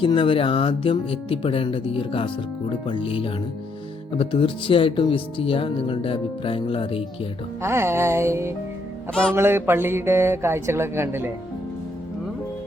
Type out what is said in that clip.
ക്കുന്നവർ ആദ്യം എത്തിപ്പെടേണ്ടത് ഈ ഒരു കാസർഗോഡ് പള്ളിയിലാണ്. അപ്പോൾ തീർച്ചയായിട്ടും വിസിറ്റ് ചെയ്യുക, നിങ്ങളുടെ അഭിപ്രായങ്ങൾ അറിയിക്കുക കേട്ടോ. ഹായ്. അപ്പോൾ നിങ്ങൾ പള്ളിയുടെ കാഴ്ചകളൊക്കെ കണ്ടില്ലേ?